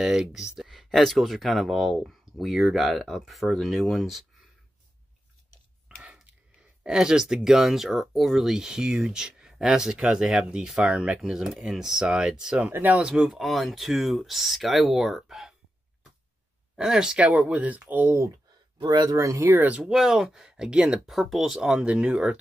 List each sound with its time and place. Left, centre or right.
0.0 s speech: centre
5.9 s scissors: centre
6.8 s speech: centre
12.6 s speech: centre
13.0 s speech: centre
16.7 s speech: centre
18.8 s speech: right
19.1 s speech: right
19.4 s speech: right
19.8 s speech: centre